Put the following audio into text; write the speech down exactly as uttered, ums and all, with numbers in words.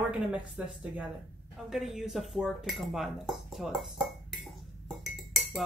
We're gonna mix this together. I'm gonna use a fork to combine this until it's well.